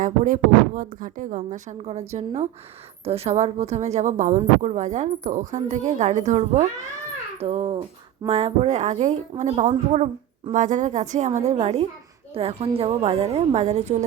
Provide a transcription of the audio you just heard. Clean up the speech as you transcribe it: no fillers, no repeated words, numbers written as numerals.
মায়াপুরে প্রভুপাদ ঘাটে গঙ্গা স্নান করার জন্য। তো সবার প্রথমে যাব বামনপুকুর বাজার, তো ওখান থেকে গাড়ি ধরবো। তো মায়াপুরে আগেই মানে বামনপুকুর বাজারের কাছেই আমাদের বাড়ি। তো এখন যাব বাজারে, বাজারে চলে।